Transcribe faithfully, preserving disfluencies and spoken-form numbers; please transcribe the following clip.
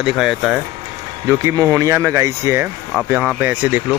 दिखाया जाता है, जो कि मोहनिया में गाइस ये है। आप यहाँ पे ऐसे देख लो।